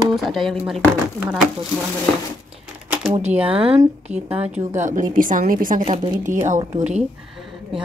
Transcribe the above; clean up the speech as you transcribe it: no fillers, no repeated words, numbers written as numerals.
ada yang 5.500, murah meriah. Kemudian kita juga beli pisang nih, pisang kita beli di Aurduri. Ini.